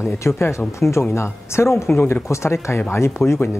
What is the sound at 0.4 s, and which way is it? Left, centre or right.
Speech, left.